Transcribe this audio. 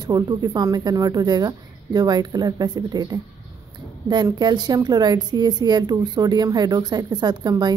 Whole 2 की form में convert हो जाएगा, जो white colour precipitate है। Then calcium chloride CaCl2 sodium hydroxide के साथ कंबाइन।